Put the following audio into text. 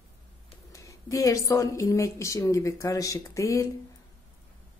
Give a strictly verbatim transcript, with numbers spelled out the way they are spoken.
Diğer son ilmek işim gibi karışık değil.